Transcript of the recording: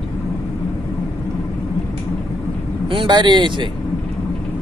বাইরে এসে।